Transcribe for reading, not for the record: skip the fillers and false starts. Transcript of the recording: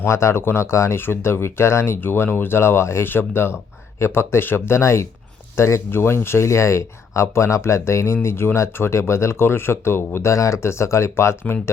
मोहात अडकू नका आणि शुद्ध विचारांनी जीवन उजळवा. हे शब्द हे फक्त शब्द नाहीत, तर एक जीवनशैली आहे. आपण आपल्या दैनंदिन जीवनात छोटे बदल करू शकतो. उदाहरणार्थ, सकाळी 5 मिनिटं.